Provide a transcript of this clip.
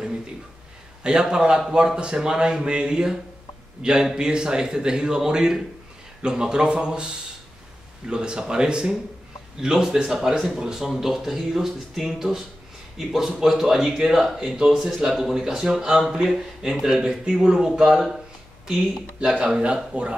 Primitivo. Allá para la cuarta semana y media ya empieza este tejido a morir, los macrófagos lo desaparecen, los desaparecen porque son dos tejidos distintos y por supuesto allí queda entonces la comunicación amplia entre el vestíbulo bucal y la cavidad oral.